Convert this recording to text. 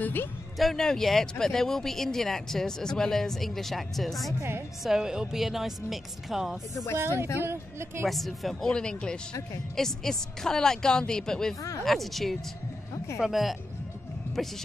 Movie? Don't know yet, but there will be Indian actors as well as English actors. Okay. So it will be a nice mixed cast. It's a Western film? If you're looking. Western film, all in English. Okay. It's kind of like Gandhi, but with attitude. Okay. From a British.